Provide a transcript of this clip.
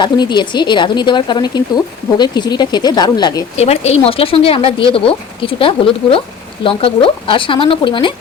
রাঁধুনি দিয়েছি। এই রাঁধুনি দেওয়ার কারণে কিন্তু ভোগের খিচুড়িটা খেতে দারুণ লাগে। এবার এই মশলার সঙ্গে আমরা দিয়ে দেবো কিছুটা হলুদ গুঁড়ো, লঙ্কা গুঁড়ো আর সামান্য পরিমাণে।